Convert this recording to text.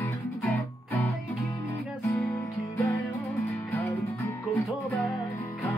絶対君が好きだよ。軽く言葉。